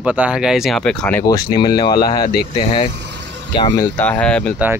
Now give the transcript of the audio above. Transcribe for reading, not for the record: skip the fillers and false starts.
पता है गाइस यहाँ पे खाने को कुछ नहीं मिलने वाला है, देखते हैं क्या मिलता है।